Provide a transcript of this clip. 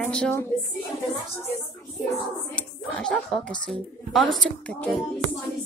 Angel. It's not focusing. I'll just take a picture.